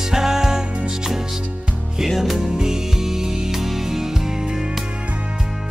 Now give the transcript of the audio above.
Times just him and me.